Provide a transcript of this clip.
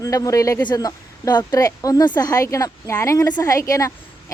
മുറിയിലേക്ക് ചെന്നു. ഡോക്ടറെ ഒന്ന് സഹായിക്കണം. ഞാനെങ്ങനെ സഹായിക്കാനാ?